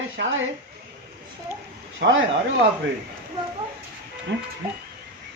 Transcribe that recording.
शाळा आहे, शाळा आहे. अरे बापरे. हं? हं?